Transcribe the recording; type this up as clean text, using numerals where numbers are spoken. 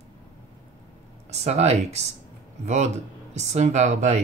10x ועוד 24x.